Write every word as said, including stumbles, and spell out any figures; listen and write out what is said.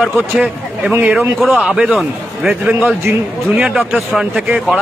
করছে এবং এরম কোনো আবেদন West Bengal Junior Doctors Front থেকে করা।